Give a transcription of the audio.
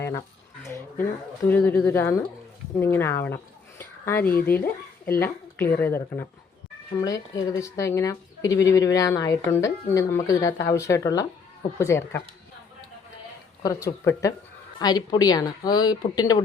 ഇങ്ങനെ തുരു തുരു തുരാന്ന് ഇങ്ങനെ ആവണം. ആ രീതിയിൽ എല്ലാം ക്ലിയർ ചെയ്തെടുക്കണം. നമ്മൾ ഏകദേശം ഇങ്ങനെ പിരി പിരി പിരിപിരാന്നായിട്ടുണ്ട്. ഇനി നമുക്കിതിനകത്ത് ആവശ്യമായിട്ടുള്ള ഉപ്പ് ചേർക്കാം. കുറച്ച് ഉപ്പിട്ട്, അരിപ്പൊടിയാണ്, അത് പുട്ടിന്റെ.